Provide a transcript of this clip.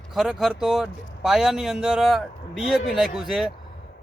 ખરેખર તો પાયાની અંદર ડીએપી નાખ્યું છે.